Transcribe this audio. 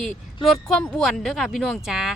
ลดความอ้วนเด้อค่ะพี่น้องจ๋า